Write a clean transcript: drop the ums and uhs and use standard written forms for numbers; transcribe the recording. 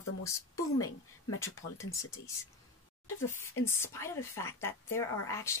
The most booming metropolitan cities. In spite of the fact that there are actually